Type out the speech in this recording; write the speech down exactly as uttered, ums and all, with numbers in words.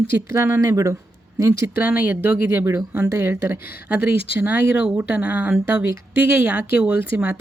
ಚಿತ್ರಾನ್ನನೇ ಬಿಡು, ನೀನು ಚಿತ್ರಾನ್ನ ಎದ್ದೋಗಿದೆಯಾ ಬಿಡು ಅಂತ ಹೇಳ್ತಾರೆ. ಆದರೆ ಇಷ್ಟು ಚೆನ್ನಾಗಿರೋ ಊಟನ ಅಂಥ ವ್ಯಕ್ತಿಗೆ ಯಾಕೆ ಹೋಲಿಸಿ ಮಾತಾಡ್ತೀಯ?